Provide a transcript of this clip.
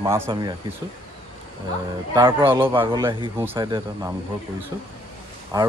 মাছ আমি ৰাখিছোঁ। তাৰ পৰা অলপ আগলৈ আহি সোঁ চাইডে এটা নামঘৰ কৰিছোঁ। আৰু।